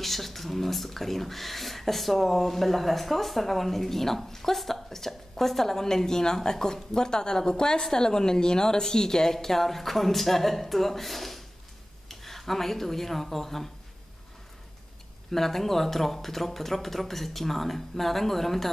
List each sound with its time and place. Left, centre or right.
0.0 s speech: centre
15.3 s speech: centre